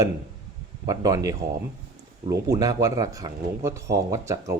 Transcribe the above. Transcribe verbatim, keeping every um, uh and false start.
น วัดดอนยายหอม หลวงปู่นาควัดระฆัง หลวงพ่อทองวัดจักร